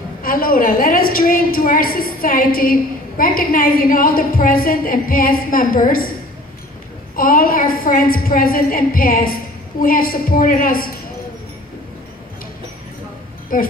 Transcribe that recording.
Allora, let us drink to our society, recognizing all the present and past members, all our friends present and past who have supported us.